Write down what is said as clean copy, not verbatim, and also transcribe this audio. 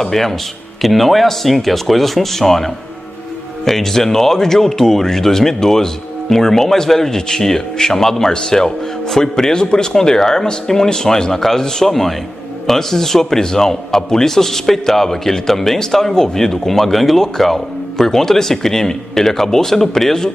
Sabemos que não é assim que as coisas funcionam. Em 19 de outubro de 2012, um irmão mais velho de Tia, chamado Marcel, foi preso por esconder armas e munições na casa de sua mãe. Antes de sua prisão, a polícia suspeitava que ele também estava envolvido com uma gangue local. Por conta desse crime, ele acabou sendo preso.